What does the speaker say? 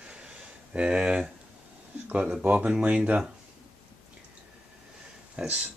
It's got the bobbin winder. It's